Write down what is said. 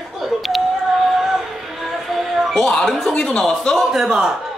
어, 아름송이도 나왔어? 대박.